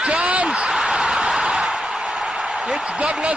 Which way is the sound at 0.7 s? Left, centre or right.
Centre.